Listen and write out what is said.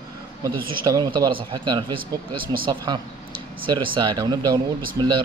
ما تنسوش تعملوا متابعة لصفحتنا على الفيسبوك، اسم الصفحة سر السعادة. ونبدأ ونقول بسم الله.